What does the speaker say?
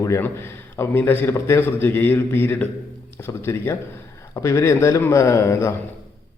കൂടിയാണ്. അപ്പോൾ മീൻ രാശിയിൽ പ്രത്യേകം ശ്രദ്ധിക്കുക, ഈ ഒരു പീരീഡ് ശ്രദ്ധിച്ചിരിക്കുക. അപ്പോൾ ഇവർ എന്തായാലും എന്താ.